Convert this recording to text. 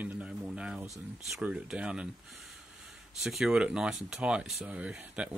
The No More Nails and screwed it down and secured it nice and tight, so that